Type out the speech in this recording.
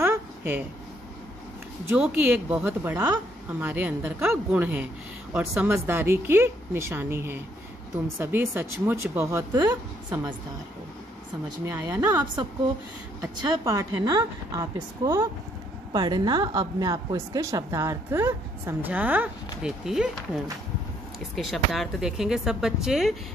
है, जो कि एक बहुत बड़ा हमारे अंदर का गुण है और समझदारी की निशानी है। तुम सभी सचमुच बहुत समझदार हो। समझ में आया ना आप सबको? अच्छा पाठ है ना, आप इसको पढ़ना। अब मैं आपको इसके शब्दार्थ समझा देती हूँ। इसके शब्दार्थ देखेंगे सब बच्चे।